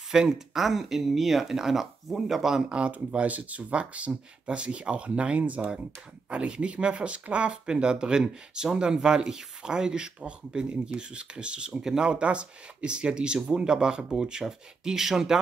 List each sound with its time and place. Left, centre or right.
0.1 s speech: centre
3.1 s speech: right
5.4 s speech: right
6.3 s speech: right
8.2 s speech: centre
8.7 s speech: right
11.7 s speech: centre
12.1 s speech: right